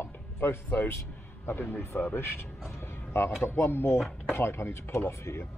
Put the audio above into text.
Both of those have been refurbished. I've got one more pipe I need to pull off here.